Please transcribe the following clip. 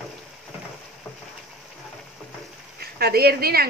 അത് കരുതി.